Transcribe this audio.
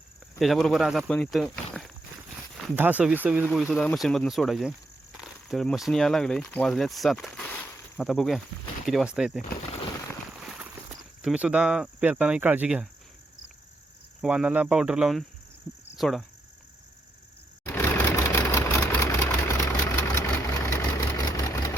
त्याच्याबरोबर आज आपण इथं 10 26 26 गोळीसुद्धा मशीनमधनं सोडायचे. तर मशीन यायला लागले, वाजल्यात 7. आता बघूया किती वाजता येते. तुम्हीसुद्धा पेरताना काळजी घ्या, वाणाला पावडर लावून सोडा.